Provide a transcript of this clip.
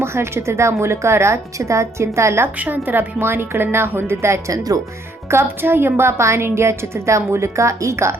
ಮಹಲ್ ಚಿತ್ರದ ಮೂಲಕ ರಾಜ್ಯದಾದ್ಯಂತ ಲಕ್ಷಾಂತರ ಅಭಿಮಾನಿಗಳನ್ನ ಹೊಂದಿದ್ದ ಚಂದ್ರು ಕಬ್ಜಾ ಎಂಬ ಪ್ಯಾನ್ ಇಂಡಿಯಾ ಚಿತ್ರದ ಮೂಲಕ ಈಗ